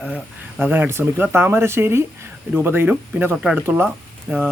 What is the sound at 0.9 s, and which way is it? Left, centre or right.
Speech, right.